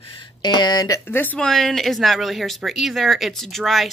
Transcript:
And this one is not really hairspray either. It's dry